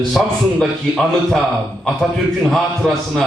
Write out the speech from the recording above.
Samsun'daki anıta, Atatürk'ün hatırasına.